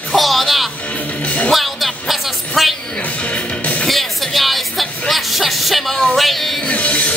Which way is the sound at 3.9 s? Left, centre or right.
Centre.